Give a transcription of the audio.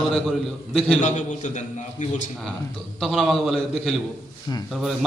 করিল, দেখে নিবো। ওনাকে বলতে দেন না, আপনি বলছেন। হ্যাঁ, তো তখন আমাকে বলে দেখে নিবো। তারপরে।